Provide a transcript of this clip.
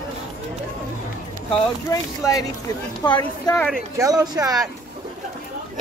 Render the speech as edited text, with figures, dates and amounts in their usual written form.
Cold drinks, ladies. Get this party started. Jello shot.